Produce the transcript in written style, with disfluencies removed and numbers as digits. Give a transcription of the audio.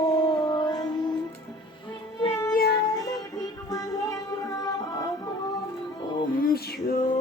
ง วิญญาณผิดหวังยังรอ อุ้มชู